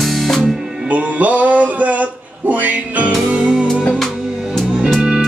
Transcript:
The love that we knew.